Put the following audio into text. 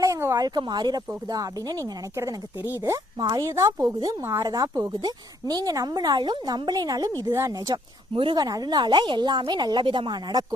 எங்கள் வாழ்க்கை மாறிட போகுதா அப்படின்னு நீங்கள் நினைக்கிறது எனக்கு தெரியுது. மாறிதான் போகுது, மாறதான் போகுது. நீங்கள் நம்பினாலும் நம்பலைனாலும் இதுதான் நிஜம். முருகன் அருளால எல்லாமே நல்ல விதமாக நடக்கும்.